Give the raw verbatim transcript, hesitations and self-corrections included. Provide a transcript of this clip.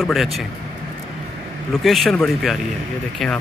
बड़े अच्छे हैं, लोकेशन बड़ी प्यारी है। ये देखें आप।